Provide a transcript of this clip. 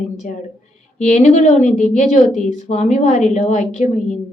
ఏనుగులోని Divya Jyothi స్వామివారిలో ఐక్యమయ్యింది.